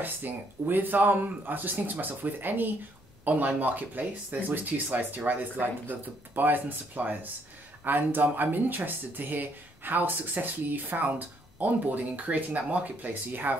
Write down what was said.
Interesting. With I was just thinking to myself, with any online marketplace, there's always two sides to it, right? There's like the buyers and suppliers. And I'm interested to hear how successfully you found onboarding and creating that marketplace. So you have